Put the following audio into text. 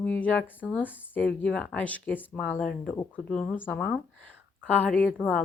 Uyuyacaksınız. Sevgi ve aşk esmalarında okuduğunuz zaman Kahriye dualarını.